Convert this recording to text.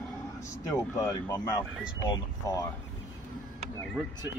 Still burning, my mouth is on fire. Now, route to